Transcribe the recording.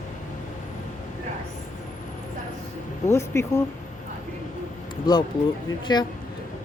Успіху, благополуччя.